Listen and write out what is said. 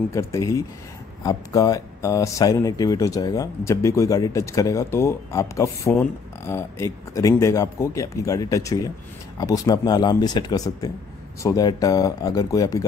करते ही आपका siren activate हो जाएगा। जब भी कोई गाड़ी टच करेगा तो आपका फ़ोन एक रिंग देगा आपको कि आपकी गाड़ी टच हुई है। आप उसमें अपना अलार्म भी सेट कर सकते हैं, सो that अगर कोई आपकी